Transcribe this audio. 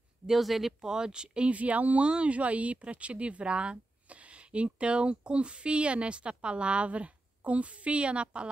Deus, ele pode enviar um anjo aí para te livrar. Então, confia nesta palavra, confia na palavra.